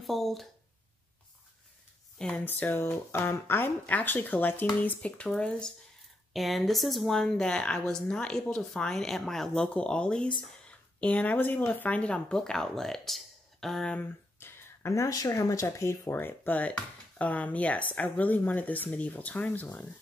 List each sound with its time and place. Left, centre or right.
0.0 s speech: centre
2.1 s speech: centre
2.4 s speech: left
6.3 s speech: centre
14.4 s speech: left; by 19.9 s centre